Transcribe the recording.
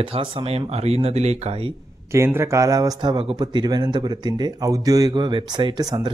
യഥാസമയം അറിയുന്നതിലേക്കായി കേന്ദ്ര കാലാവസ്ഥാ വകുപ്പ് തിരുവനന്തപുരത്തിന്റെ ഔദ്യോഗിക വെബ്സൈറ്റ്.